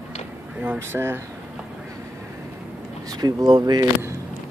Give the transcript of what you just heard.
You know what I'm saying? There's people over here.